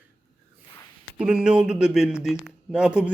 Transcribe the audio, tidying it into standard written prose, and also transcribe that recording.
Bunun ne olduğu da belli değil. Ne yapabilirim?